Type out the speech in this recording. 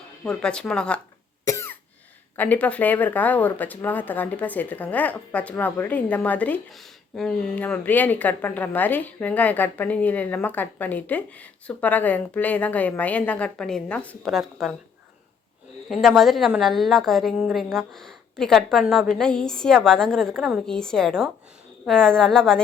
ஒரு பச்சை மிளகா கண்டிப்பாக ஃப்ளேவருக்காக ஒரு பச்சை மிளகாத்தை கண்டிப்பாக சேர்த்துக்கோங்க. பச்சை மிளகா போட்டுட்டு இந்த மாதிரி நம்ம பிரியாணி கட் பண்ணுற மாதிரி வெங்காயம் கட் பண்ணி நீள நீளமாக கட் பண்ணிவிட்டு சூப்பராக எங்கள் பிள்ளைய தான் என் மகன் தான் கட் பண்ணியிருந்தான். சூப்பராக இருக்குது பாருங்கள். இந்த மாதிரி நம்ம நல்லா ரிங் ரிங்காக இப்படி கட் பண்ணோம் அப்படின்னா ஈஸியாக வதங்குறதுக்கு நம்மளுக்கு ஈஸியாகிடும். அது நல்லா.